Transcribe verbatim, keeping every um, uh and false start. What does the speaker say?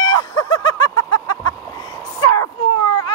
Surf War!